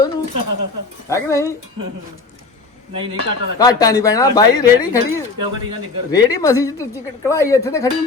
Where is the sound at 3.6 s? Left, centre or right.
Centre.